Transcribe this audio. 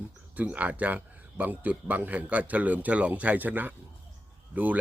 ซึ่งอาจจะบางจุดบางแห่งก็เฉลิมฉลองชัยชนะ ดูแล